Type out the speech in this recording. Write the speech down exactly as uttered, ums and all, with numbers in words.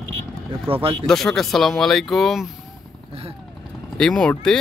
Profile. দর্শক আসসালামু আলাইকুম। এই মুহূর্তে।